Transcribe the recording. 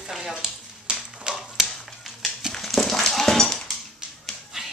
Coming up. Oh.